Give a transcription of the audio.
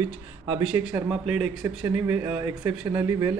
Which Abhishek Sharma played exceptionally well.